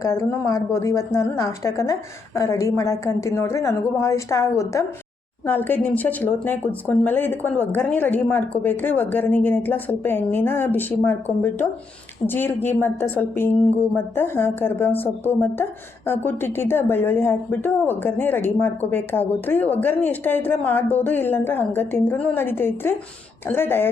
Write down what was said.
ಬೇಕಾದ್ರೂ ಮಾಡ್ಬೋದು. ಇವತ್ತು ನಾನು ನಾಷ್ಟಕ್ಕನ ರೆಡಿ ಮಾಡಕ್ಕಂತೀನಿ ನೋಡ್ರಿ. ನನಗೂ ಭಾಳ ಇಷ್ಟ ಆಗುತ್ತೆ. 4-5 ನಿಮಿಷ ಚಲೋತ್ನಾಗ ಕುದಿಸ್ಕೊಂಡ್ಮೇಲೆ ಇದಕ್ಕೊಂದು ಒಗ್ಗರಣೆ ರೆಡಿ ಮಾಡ್ಕೋಬೇಕ್ರಿ. ಒಗ್ಗರಣೆಗೆ ಏನೈತಲ್ಲ, ಸ್ವಲ್ಪ ಎಣ್ಣೆನ ಬಿಸಿ ಮಾಡ್ಕೊಂಬಿಟ್ಟು ಜೀರಿಗೆ ಮತ್ತು ಸ್ವಲ್ಪ ಇಂಗು ಮತ್ತು ಕರ್ಬೇವಿನ ಸೊಪ್ಪು ಮತ್ತು ಕುಟ್ಟಿಟ್ಟಿದ್ದ ಬೆಳ್ಳುಳ್ಳಿ ಹಾಕಿಬಿಟ್ಟು ಒಗ್ಗರಣೆ ರೆಡಿ ಮಾಡ್ಕೋಬೇಕಾಗುತ್ತೆ ರೀ. ಒಗ್ಗರಣೆ ಇಷ್ಟ ಇದ್ರೆ ಮಾಡ್ಬೋದು, ಇಲ್ಲಾಂದ್ರೆ ಹಂಗೆ ತಿಂದ್ರೂ ನಡಿತೈತ್ರಿ. ಅಂದರೆ ಡಯಟ್.